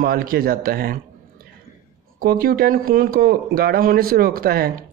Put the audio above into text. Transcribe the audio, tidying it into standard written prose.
किया जाता है। कोक्यूटेन खून को गाढ़ा होने से रोकता है।